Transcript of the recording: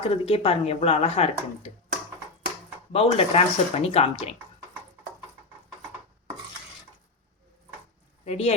பார்க்குறதுக்கே பாருங்கள் எவ்வளோ அழகாக இருக்குன்ட்டு. பவுலில் ட்ரான்ஸ்ஃபர் பண்ணி காமிக்கிறேன். ரெடி.